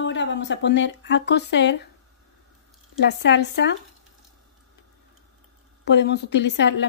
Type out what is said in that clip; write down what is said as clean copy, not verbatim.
Ahora vamos a poner a cocer la salsa. Podemos utilizar la